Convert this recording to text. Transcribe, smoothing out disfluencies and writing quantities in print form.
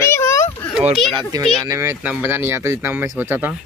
और बाराती में जाने में इतना मज़ा नहीं आता जितना मैं सोचा था।